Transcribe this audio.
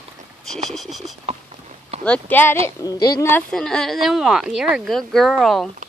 Looked at it and did nothing other than walk. You're a good girl.